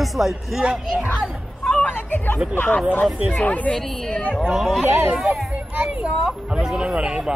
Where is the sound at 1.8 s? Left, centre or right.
Left.